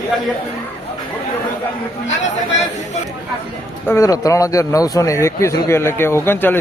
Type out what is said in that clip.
તો મિત્રો, 3921 રૂપિયા એટલે કે 39.